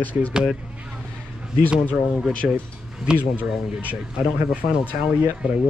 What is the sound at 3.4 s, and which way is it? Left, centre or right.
Speech, right.